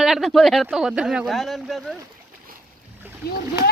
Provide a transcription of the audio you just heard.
ಒಳ್ಳಾಡ್ದಂಗೆ ಒಳ್ಳಾಡ್ತಾ ಹೋದ್ರ ಮ್ಯಾಗ. ಇವ್ರು.